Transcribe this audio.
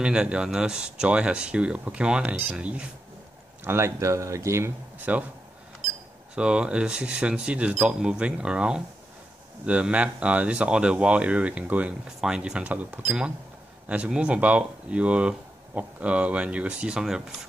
Mean that your nurse Joy has healed your Pokemon and you can leave, unlike the game itself. So as you can see this dot moving around the map, these are all the wild area we can go and find different types of Pokemon. As you move about, you will when you see something of